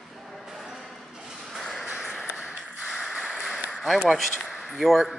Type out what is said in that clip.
I watched your